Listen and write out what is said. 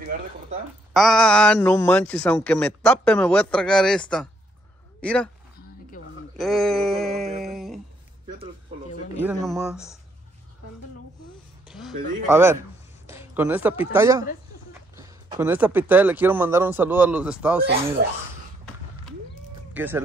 Ah, no manches, aunque me tape me voy a tragar esta. Mira. Ay, qué bonito. Mira nomás. A ver, con esta pitaya le quiero mandar un saludo a los de Estados Unidos. Que se